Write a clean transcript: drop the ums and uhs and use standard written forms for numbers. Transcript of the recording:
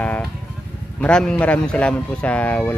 Maraming maraming salamat po sa wala.